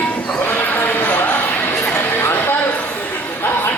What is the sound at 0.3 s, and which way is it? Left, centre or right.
Basketball bounce, left.